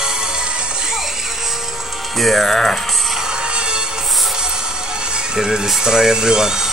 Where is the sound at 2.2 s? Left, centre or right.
Centre.